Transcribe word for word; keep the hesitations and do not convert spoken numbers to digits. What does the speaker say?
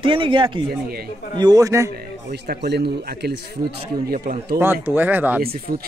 Tinha ninguém aqui. Tinha ninguém. E hoje, né? É, hoje está colhendo aqueles frutos que um dia plantou, né? Plantou, é verdade. Esse fruto.